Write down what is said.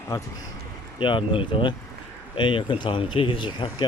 Artık yarından itibaren en yakın tamirciye gidecek. Hak.